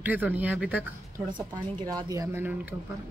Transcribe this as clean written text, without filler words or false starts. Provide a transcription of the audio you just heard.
उठे तो नहीं है अभी तक, थोड़ा सा पानी गिरा दिया मैंने उनके ऊपर।